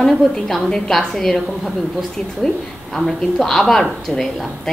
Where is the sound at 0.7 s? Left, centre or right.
Centre.